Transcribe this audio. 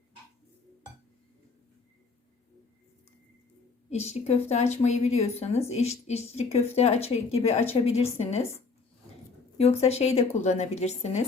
İçli köfte açmayı biliyorsanız içli köfte gibi açabilirsiniz. Yoksa şey de kullanabilirsiniz.